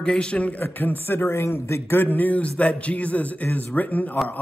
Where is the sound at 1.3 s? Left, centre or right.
Left.